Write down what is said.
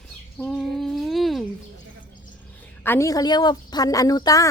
อันนี้เขาเรียกว่าพันธุ์อนุต้า